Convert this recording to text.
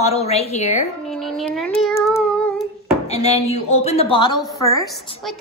Bottle right here. And then you open the bottle first.